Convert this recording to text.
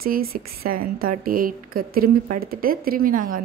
6, 7:38க்கு திரும்பி படுத்துட்டு திரும்பி நாங்கள்.